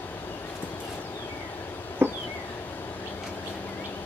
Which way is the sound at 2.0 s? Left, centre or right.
Right.